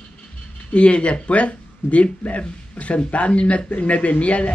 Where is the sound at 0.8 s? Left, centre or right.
Left.